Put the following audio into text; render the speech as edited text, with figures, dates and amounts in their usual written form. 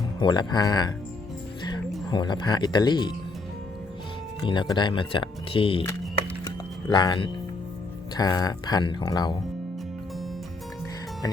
โหระพา โหระพาอิตาลี นี่เราก็ได้มาจากที่ ร้าน ค้าพันธุ์ของเรา อัน